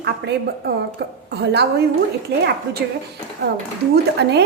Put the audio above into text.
આપણે હલાવ્યું એટલે આપણું જે દૂધ અને